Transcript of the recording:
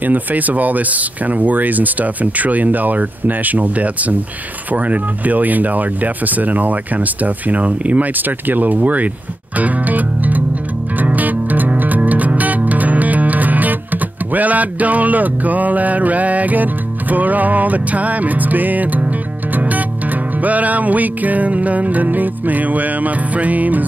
In the face of all this kind of worries and stuff and trillion-dollar national debts and $400 billion deficit and all that kind of stuff, you know, you might start to get a little worried. Well, I don't look all that ragged for all the time it's been, but I'm weakened underneath me where my frame is.